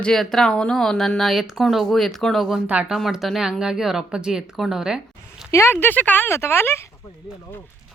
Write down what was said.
ಅಜ್ಜಿ ಹತ್ರ ಅವನು ನನ್ನ ಎತ್ಕೊಂಡು ಹೋಗು ಎತ್ಕೊಂಡು ಹೋಗು ಅಂತ ಆಟ ಮಾಡ್ತಾನೆ. ಹಂಗಾಗಿ ಅವ್ರ ಅಪ್ಪಾಜಿ ಎತ್ಕೊಂಡವ್ರೆ. ಯಾಕೆ ದೇಶ ಕಾಲ್ ತವಾಲೆ.